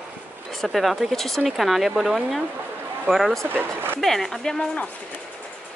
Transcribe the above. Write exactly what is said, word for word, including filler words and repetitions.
Sapevate che ci sono i canali a Bologna? Ora lo sapete. Bene, abbiamo un ospite.